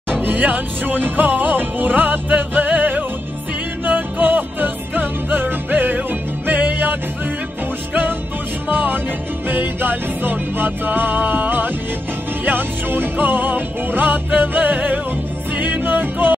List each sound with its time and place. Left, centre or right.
0.1 s music: right
8.6 s music: right